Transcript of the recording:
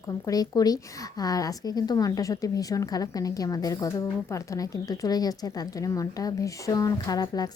করেই করি। আর আজকে কিন্তু মনটা সত্যি ভীষণ খারাপ, কেন কি আমাদের গতবাবু প্রার্থনায় কিন্তু চলে যাচ্ছে, তার জন্য মনটা ভীষণ খারাপ লাগছে।